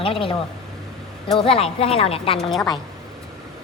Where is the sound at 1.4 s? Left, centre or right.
Left.